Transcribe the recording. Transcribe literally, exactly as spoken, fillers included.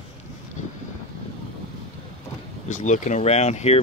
Just looking around here.